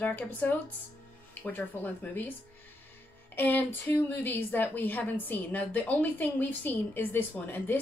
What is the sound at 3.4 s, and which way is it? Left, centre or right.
A woman's voice, left.